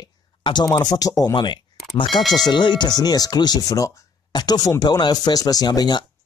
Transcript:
Atɔma no fa to ɔma me. Maka kyerɛ sɛ latest ne exclusive no ɛtɔ fam pɛ, wo na yɛ first person abɛnya.